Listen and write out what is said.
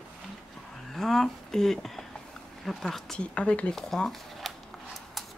Voilà, et la partie avec les croix.